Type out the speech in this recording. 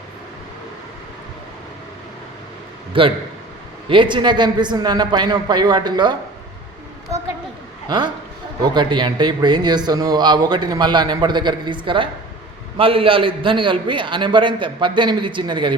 Good. ఏ చిన్నగా కనిపిస్తుంది అన్న పైన పై వాటిల్లో? ఒకటి. ఆ? ఒకటి అంటే ఇప్పుడు ఏం చేస్తావు నువ్వు? ఆ ఒకటిని మళ్ళీ ఆ నెంబర్ దగ్గరికి తీసుకురా. మళ్ళీ ఇలా ఇద్దరిని కలిపి ఆ నెంబర్ ఎంత? 18 చిన్నది కదా.